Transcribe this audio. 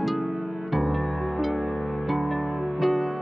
(no speech)